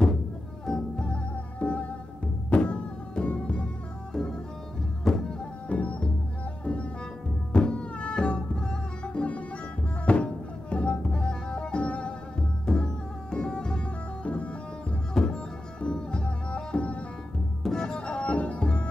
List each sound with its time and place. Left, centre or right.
0.7 s music: centre
4.1 s music: centre
5.7 s music: left
17.6 s music: centre
18.0 s music: left